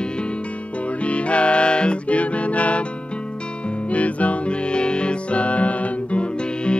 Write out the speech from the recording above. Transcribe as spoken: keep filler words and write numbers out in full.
For he has given up his only son for me.